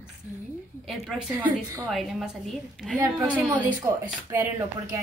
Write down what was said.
Sí. El próximo disco Ailén va a salir. Y el próximo disco, espérenlo, porque